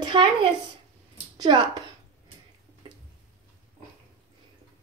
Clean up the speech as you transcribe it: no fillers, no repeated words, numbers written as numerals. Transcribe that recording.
Tiniest drop.